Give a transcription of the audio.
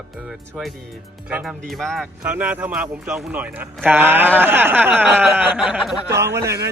เออช่วยดี แนะนำดีมาก คราวหน้าถ้ามาผมจองคุณหน่อยนะ ครับ ผมจองไว้เลยนะ